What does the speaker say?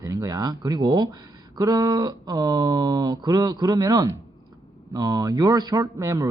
되는 거야. 그리고 그러면은 your short memory.